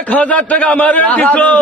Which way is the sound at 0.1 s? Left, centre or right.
Left.